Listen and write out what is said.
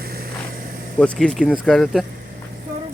По скільки, не скажете?